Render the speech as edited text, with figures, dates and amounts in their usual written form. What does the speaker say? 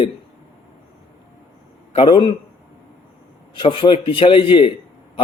কারণ সবসময় পিছালেই যে।